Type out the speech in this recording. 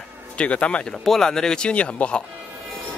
这个丹麦去了。波兰的这个经济很不好。